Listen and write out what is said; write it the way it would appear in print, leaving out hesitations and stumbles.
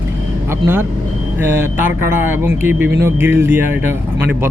আপনার তার কাটা এবং কি বিভিন্ন গ্রিল দিয়া এটা মানে।